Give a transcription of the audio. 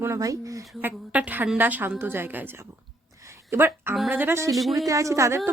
না ভাই, একটা ঠান্ডা শান্ত জায়গায় যাব। এবার আমরা যারা শিলিগুড়িতে আছি তাদের তো।